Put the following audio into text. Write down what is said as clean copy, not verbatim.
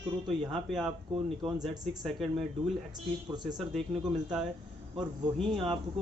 करूँ तो यहाँ पे आपको Nikon Z6 second में dual EXPEED processor देखने को मिलता है और वहीं आपको